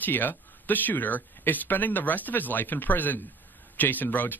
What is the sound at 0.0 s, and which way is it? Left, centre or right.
Speech, left.